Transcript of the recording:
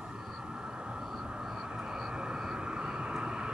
(no speech)